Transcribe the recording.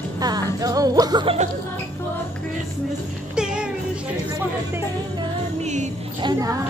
I don't want a lot for Christmas. There is just one thing I need, and I.